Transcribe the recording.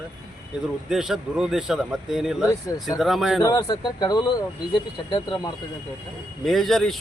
ಇದ್ರ ಉದ್ದೇಶ ದುರುದ್ದೇಶ ಅದ, ಮತ್ತೇನಿಲ್ಲ. ಸಿದ್ದರಾಮಯ್ಯ ಸರ್ಕಾರ ಕೆಡವಲು ಬಿಜೆಪಿ ಷಡ್ಯಂತ್ರ ಮಾಡ್ತಿದೆ ಅಂತ ಹೇಳ್ತಾರೆ. ಮೇಜರ್.